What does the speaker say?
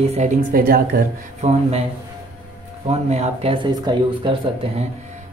Settings पे जाकर phone में आप कैसे इसका यूज़ कर सकते हैं।